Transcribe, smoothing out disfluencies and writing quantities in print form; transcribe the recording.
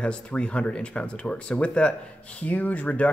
Has 300 inch-pounds of torque. So with that huge reduction